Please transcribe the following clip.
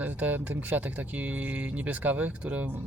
Ten kwiatek taki niebieskawy, który